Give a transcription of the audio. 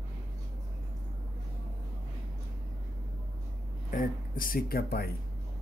এক শিক্ষা পাই।